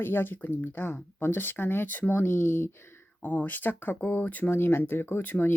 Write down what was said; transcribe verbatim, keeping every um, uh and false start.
이야기꾼입니다. 먼저 시간에 주머니 어, 시작하고 주머니 만들고 주머니.